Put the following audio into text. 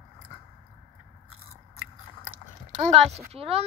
And guys, if you don't